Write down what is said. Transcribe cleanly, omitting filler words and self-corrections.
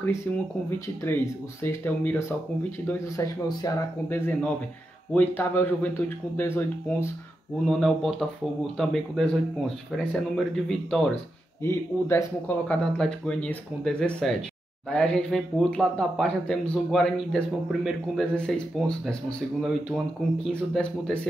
Criciúma com 23. O sexto é o Mirassol com 22. O sétimo é o Ceará com 19. O oitavo é o Juventude com 18 pontos. O nono é o Botafogo também com 18 pontos. Diferença é número de vitórias. E o décimo colocado é o Atlético Goianiense com 17. Daí a gente vem pro outro lado da página, temos o Guarani em 11º com 16 pontos, o 12º é o Ituano com 15, o 13º